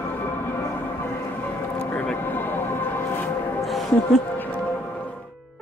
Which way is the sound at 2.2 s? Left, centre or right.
Left.